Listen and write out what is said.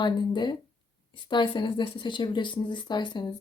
Halinde. İsterseniz deste seçebilirsiniz, isterseniz.